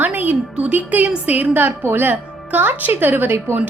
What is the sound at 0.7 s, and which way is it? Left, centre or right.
Speech, right.